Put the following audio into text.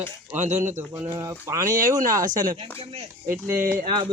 વાંધો નહોતો, પણ પાણી આવ્યું ને અચાનક એટલે આ.